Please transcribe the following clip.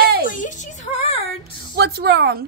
Please, she's hurt. What's wrong?